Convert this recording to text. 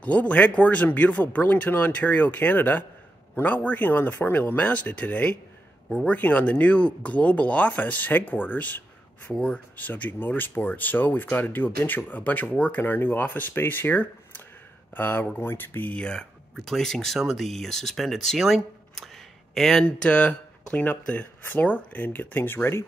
Global headquarters in beautiful Burlington, Ontario, Canada. We're not working on the Formula Mazda today. We're working on the new global office headquarters for Subject Motorsports. So we've got to do a bunch of work in our new office space here. We're going to be replacing some of the suspended ceiling and clean up the floor and get things ready.